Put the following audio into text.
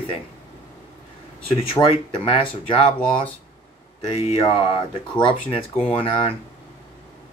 So Detroit, the massive job loss, the corruption that's going on.